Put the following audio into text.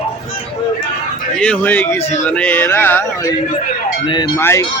ইয়ে হয়ে গেছি, মানে এরা ওই মানে মাইক।